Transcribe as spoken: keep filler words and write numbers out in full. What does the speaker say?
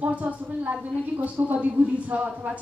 पर्छ जस्तो पनि लाग्दैन कि कसको कति बुद्धि छ अथवा।